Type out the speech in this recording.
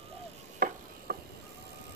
(no speech)